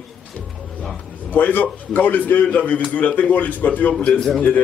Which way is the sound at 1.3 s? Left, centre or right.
Left.